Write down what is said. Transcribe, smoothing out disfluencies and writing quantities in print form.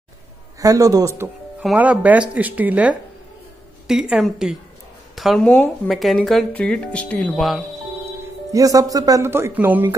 Hello दोस्तों, हमारा best steel है TMT, thermo mechanical treat steel bar. ये सबसे पहले तो इकोनॉमिकल।